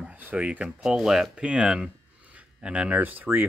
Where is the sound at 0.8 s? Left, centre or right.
Centre.